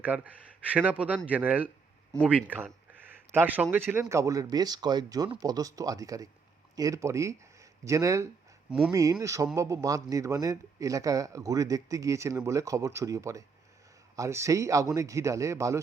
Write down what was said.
সেনাপ্রধান জেনারেল মুবিন খান। তার সঙ্গে ছিলেন কাবুলের বেশ কয়েকজন পদস্থ আধিকারিক। এরপরই জেনারেল মুমিন সম্ভাব্য বাঁধ নির্মাণের এলাকা ঘুরে দেখতে গিয়েছিলেন বলে খবর ছড়িয়ে পড়ে। আর সেই আগুনে ঘি ঢালে।